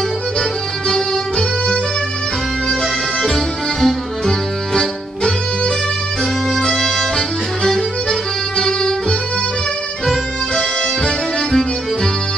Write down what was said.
(no speech)